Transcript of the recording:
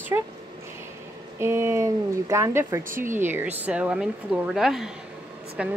Trip in Uganda for 2 years. So I'm in Florida, spending